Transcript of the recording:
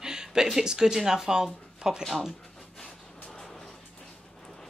But if it's good enough, I'll pop it on.